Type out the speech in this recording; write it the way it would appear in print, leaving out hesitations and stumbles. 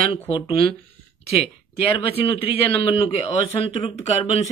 ખોટું છે. ત્યાર પછીનું ત્રીજા નંબરનું કે અસંતૃપ્ત કાર્બન.